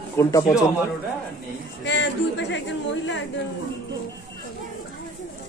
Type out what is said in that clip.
কোনটা পছন্দ? হ্যাঁ, দুই পাশে একজন মহিলা, একজন।